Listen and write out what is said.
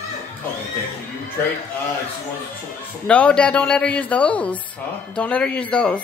Okay, thank you. You trade? She wants to No, Dad, don't let her use those. Huh? Don't let her use those.